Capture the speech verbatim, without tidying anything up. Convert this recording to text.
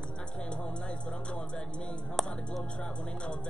I came home nice, but I'm going back mean. I'm about to globe trot when they know.